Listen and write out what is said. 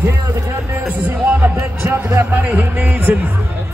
Here, the good news is he won a big chunk of that money he needs, and